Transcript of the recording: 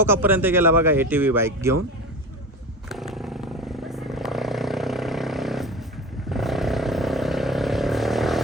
टोकापर्यंत गेला बघा ATV bike घेऊन.